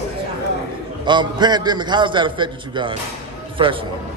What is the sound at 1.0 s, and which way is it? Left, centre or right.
A man's voice, centre.